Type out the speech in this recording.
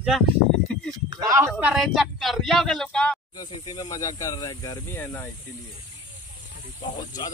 जा। करे चक्कर या के लोग का। तो इसी में मजा कर रहे हैं, गर्मी है ना इसीलिए बहुत ज्यादा।